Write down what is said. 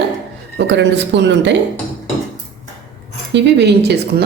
ఒక 2 స్పూన్లు ఉంటాయి. ఇవి వేయించేసుకుందాం.